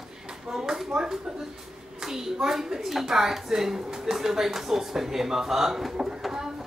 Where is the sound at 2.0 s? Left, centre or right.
Centre.